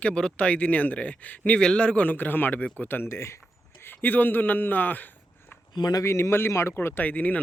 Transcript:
ಬರುತ್ತಾ ಇದ್ದೀನಿ ಅಂದರೆ ನೀವೆಲ್ಲರಿಗೂ ಅನುಗ್ರಹ ಮಾಡಬೇಕು ತಂದೆ. ಇದೊಂದು ನನ್ನ ಮನವಿ ನಿಮ್ಮಲ್ಲಿ ಮಾಡಿಕೊಳ್ತಾ ಇದ್ದೀನಿ.